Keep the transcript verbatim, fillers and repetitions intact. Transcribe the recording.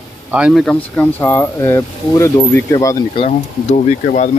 आज मैं कम से कम सा पूरे दो वीक के बाद निकला हूँ। दो वीक के बाद।